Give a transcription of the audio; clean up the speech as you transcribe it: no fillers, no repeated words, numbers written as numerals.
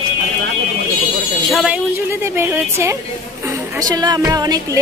সবাই অঞ্জলিতে বের হয়েছে। আসলে আমরা অনেক।